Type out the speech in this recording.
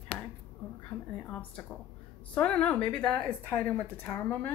Okay, overcome any obstacle. So I don't know, maybe that is tied in with the Tower moment.